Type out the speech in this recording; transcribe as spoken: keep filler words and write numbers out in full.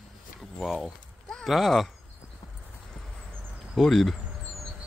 Wow. Da. Odin.